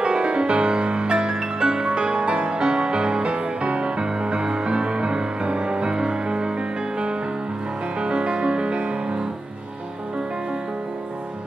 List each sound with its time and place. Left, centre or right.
0.0 s music: right
8.0 s music: right